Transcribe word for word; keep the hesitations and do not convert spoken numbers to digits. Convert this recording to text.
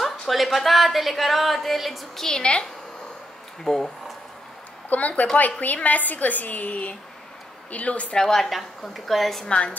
Con le patate, le carote, le zucchine? Boh. Comunque poi qui in Messico si illustra, guarda, con che cosa si mangia.